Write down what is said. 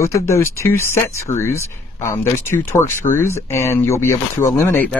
Both of those two set screws, those two Torx screws, and you'll be able to eliminate that.